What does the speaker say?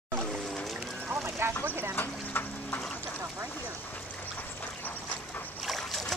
Oh my gosh, look at Emmy. Look at them right here.